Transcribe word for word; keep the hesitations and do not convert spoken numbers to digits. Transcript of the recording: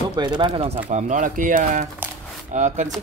Về tới bác cái dòng sản phẩm đó là cái uh, uh, cân sức.